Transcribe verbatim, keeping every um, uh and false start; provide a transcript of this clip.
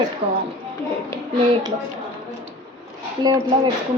పెట్టుకోవాలి ప్లేట్లో ప్లేట్లో పెట్టుకున్న.